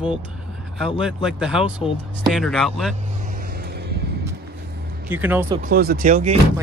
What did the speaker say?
Volt outlet like the household standard outlet. You can also close the tailgate.